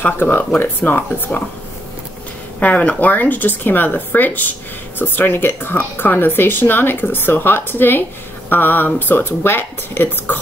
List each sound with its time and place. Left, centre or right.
0.0 s speech: left
2.6 s speech: left